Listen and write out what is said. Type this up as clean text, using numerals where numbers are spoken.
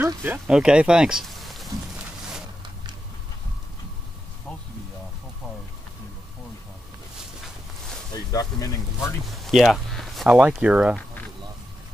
Sure, yeah. Okay, thanks. Supposed to be so far. Are you documenting the party? Yeah, I like your.